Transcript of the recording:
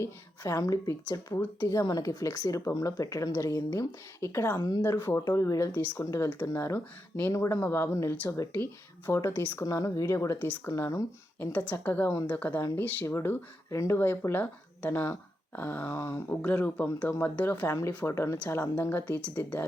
Family picture పూర్తిగా మనకి flexi రూపంలో పెట్టడం జరిగింది. ఇక్కడ అందరూ ఫోటోలు వీడియోలు తీసుకుంటూ వెళ్తున్నారు. నేను కూడా మా బాబుని నిల్చోబెట్టి ఫోటో తీసుకున్నాను, వీడియో కూడా తీసుకున్నాను. ఎంత చక్కగా ఉందో కదా అండి. శివుడు రెండు వైపులా తన ఉగ్ర రూపంతో మధ్యలో ఫ్యామిలీ ఫోటోను చాలా అందంగా తీర్చిదిద్దారు.